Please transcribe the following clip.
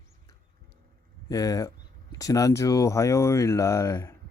예, 지난주 화요일 날